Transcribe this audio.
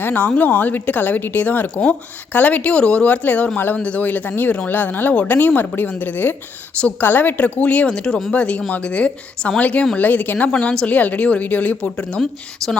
நாங்களும் ஆள் விட்டு களை வெட்டிகிட்டே தான் இருக்கோம். களை வெட்டி ஒரு வாரத்தில் ஏதாவது ஒரு மழை வந்ததோ இல்லை தண்ணி விடுறோம்ல, அதனால் உடனே மறுபடியும் வந்துடுது. ஸோ களை வெட்டுற கூலியே வந்துட்டு ரொம்ப அதிகமாகுது, சமாளிக்கவே முடியல. இதுக்கு என்ன பண்ணலாம்னு சொல்லி ஆல்ரெடி ஒரு வீடியோலேயே போட்டிருந்தோம். ஸோ.